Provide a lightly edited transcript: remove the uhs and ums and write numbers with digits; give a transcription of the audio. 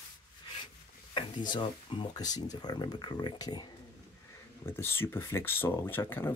And these are moccasins, if I remember correctly, with the Superflex sole, which I kind of